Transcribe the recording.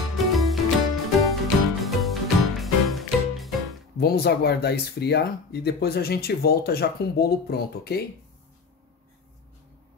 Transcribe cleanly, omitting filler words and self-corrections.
Vamos aguardar esfriar e depois a gente volta já com o bolo pronto, ok?